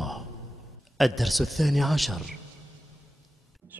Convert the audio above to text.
الدرس 12.